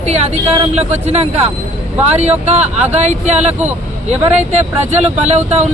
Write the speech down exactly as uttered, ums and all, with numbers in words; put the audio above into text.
అధికారంలోకి వచ్చినాక వారి యొక్క అఘాయిత్యాలకు ఎవరైతే ప్రజలు బలవుతా.